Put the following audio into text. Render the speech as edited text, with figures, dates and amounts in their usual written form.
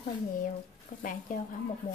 Hơi nhiều, các bạn cho khoảng một muỗng.